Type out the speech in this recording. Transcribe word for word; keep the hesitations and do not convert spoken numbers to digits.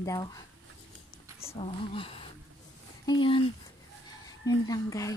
Daw. So, ayun. Yun lang, guys.